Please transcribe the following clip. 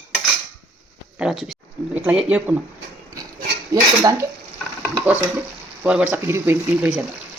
తర్వాత చూపిస్తాను. ఇట్లా వేపుకున్నాం. వేసుకున్న దానికి కూర చూడండి, కూర కూడా చక్కగా ఇరిగిపోయింది. దీంట్లో వేసేద్దాం.